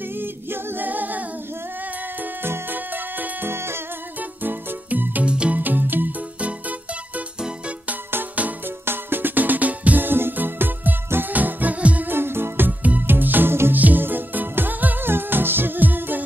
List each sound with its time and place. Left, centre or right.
0.1 s a capella: right
2.4 s music: right
3.5 s music: right
4.2 s music: right
5.2 s music: right
5.6 s music: right
7.3 s music: centre
8.4 s music: right
8.8 s music: right
12.1 s music: right